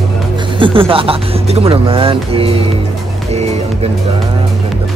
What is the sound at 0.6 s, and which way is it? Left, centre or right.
Speech, centre.